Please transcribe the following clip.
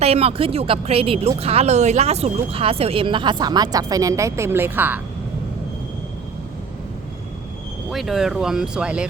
เต็มเอาขึ้นอยู่กับเครดิตลูกค้าเลย ล่าสุดลูกค้าเซลเอ็มนะคะ สามารถจัดไฟแนนซ์ได้เต็มเลยค่ะ โอ้ยโดยรวมสวยเลย